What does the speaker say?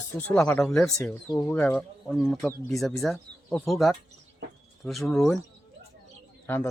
চুলা ফাটা লেপছে, অল্প হুগা, মতলব ভিজা ভিজা, অল্প হুগাক। রসুন রুন রান্দা।